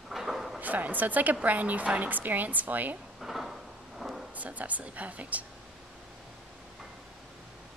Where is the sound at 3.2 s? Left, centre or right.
Centre.